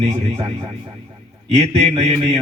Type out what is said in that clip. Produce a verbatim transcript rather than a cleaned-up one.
घेताना येते नयनी.